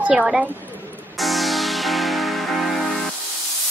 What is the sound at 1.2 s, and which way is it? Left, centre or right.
Music, centre.